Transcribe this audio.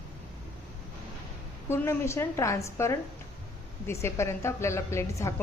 पूर्ण मिश्रण ट्रान्सपरंट दिसेपर्यंत आपल्याला प्लेट झाकून.